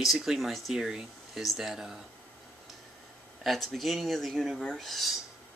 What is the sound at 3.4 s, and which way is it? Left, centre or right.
Speech, centre.